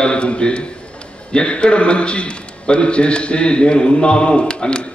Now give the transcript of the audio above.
అనుకుంటే ఎక్కడ మంచి పని చేస్తే నేను ఉన్నాను అని.